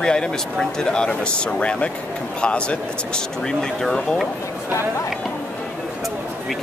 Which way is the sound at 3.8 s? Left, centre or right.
Centre.